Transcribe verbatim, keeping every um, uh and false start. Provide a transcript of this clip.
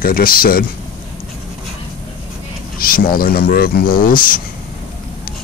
I just said, smaller number of moles.